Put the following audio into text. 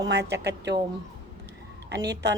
มาจากกระโจม อันนี้ตอน